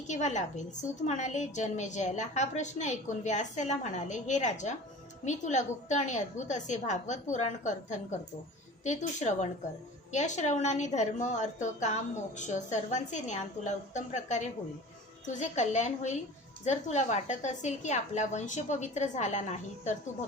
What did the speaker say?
केव्हा लाभेल? सूत म्हणाले, जन्मेजयाला हा प्रश्न ऐकून व्यास त्याला म्हणाले, हे राजा, मी तुला गुप्त आणि अद्भुत असे भागवत पुराण कथन करतो, ते तू श्रवण कर. या श्रवणाने धर्म, अर्थ, काम, मोक्ष सर्वांचे ज्ञान तुला उत्तम प्रकारे होईल. तुझे कल्याण होईल. जर तुला वाटत असेल की आपला वंश पवित्र झाला नाही, तर तू.